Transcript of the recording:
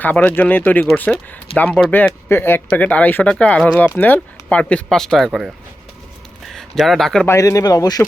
খাবারের জন্যই তৈরি করছে। দাম পড়বে এক প্যাকেট 250 টাকা, আর হলো আপনার পার পিস 5 টাকা করে। যারা ঢাকার বাইরে নেবেন অবশ্যই।